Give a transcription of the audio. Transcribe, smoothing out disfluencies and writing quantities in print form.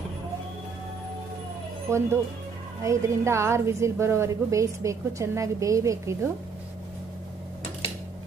ಒಂದು 5ರಿಂದ 6 ವಿಸಿಲ್ ಬರೋವರೆಗೂ ಬೇಯಿಸಬೇಕು. ಚೆನ್ನಾಗಿ ಬೇಯಬೇಕು ಇದು.